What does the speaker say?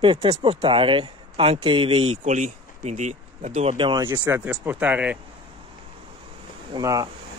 Per trasportare anche i veicoli, quindi laddove abbiamo la necessità di trasportare una